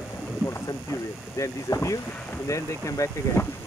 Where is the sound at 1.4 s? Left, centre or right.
Left.